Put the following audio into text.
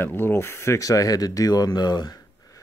That little fix I had to do on the